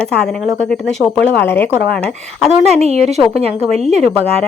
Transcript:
സാധനങ്ങളൊക്കെ കിട്ടുന്ന ഷോപ്പുകൾ വളരെ കുറവാണ്. അതുകൊണ്ട് തന്നെ ഈ ഒരു ഷോപ്പ് ഞങ്ങൾക്ക് വലിയൊരു ഉപകാരം.